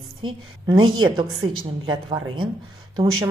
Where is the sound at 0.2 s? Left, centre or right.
Centre.